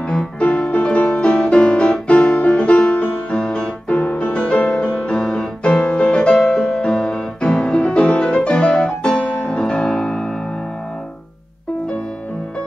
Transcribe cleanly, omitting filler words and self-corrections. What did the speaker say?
(no speech)